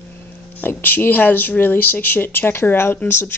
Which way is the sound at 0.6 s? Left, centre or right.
Left.